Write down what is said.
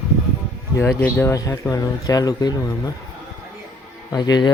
જો આજે દવા છાંટવાનું ચાલુ કર્યું આમાં આજે.